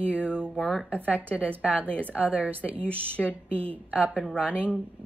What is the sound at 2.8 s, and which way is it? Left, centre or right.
Speech, left.